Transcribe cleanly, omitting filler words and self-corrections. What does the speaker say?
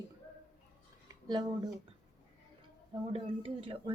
Loud, loud అంటే ఇట్లా.